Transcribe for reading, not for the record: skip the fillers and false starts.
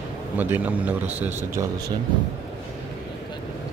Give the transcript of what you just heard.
Medina Munawwara से सज्जाद हुसैन।